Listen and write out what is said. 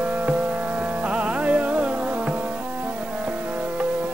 आयो।